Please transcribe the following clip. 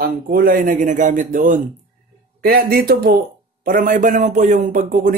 Ang kulay na ginagamit doon. Kaya dito po, para maiba naman po yung pagkukunik.